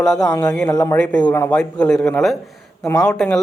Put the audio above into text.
ஆங்காங்கே நல்ல மழை பெய்வதற்கான வாய்ப்புகள் இருக்கிறனால இந்த மாவட்டங்களில்.